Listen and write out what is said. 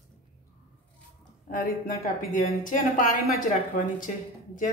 આ રીતના કાપી દેવાની છે અને પાણીમાં જ રાખવાની છે. જ્યાં